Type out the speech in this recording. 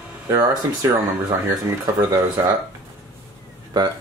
There are some serial numbers on here, so I'm going to cover those up. But